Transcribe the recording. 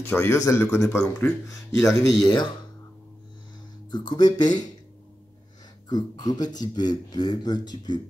Curieuse, elle ne le connaît pas non plus. Il est arrivé hier. Coucou bébé. Coucou petit bébé, petit bébé.